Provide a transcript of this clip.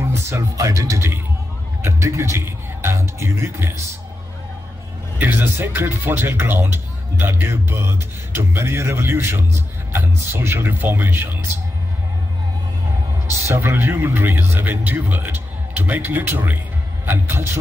Self-identity, a dignity and uniqueness. It is a sacred fertile ground that gave birth to many revolutions and social reformations. Several luminaries have endeavored to make literary and cultural